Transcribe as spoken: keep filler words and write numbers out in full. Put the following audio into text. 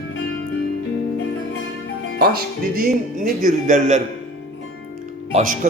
Aşk dediğin nedir derler. Aşka.